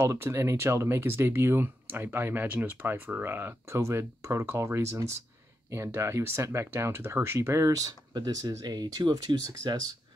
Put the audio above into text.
Called up to the NHL to make his debut. I imagine it was probably for COVID protocol reasons. And he was sent back down to the Hershey Bears. But this is a 2 of 2 success.